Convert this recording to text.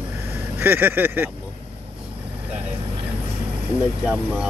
នៅចាំ។